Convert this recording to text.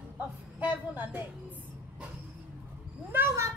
Of heaven and earth. No.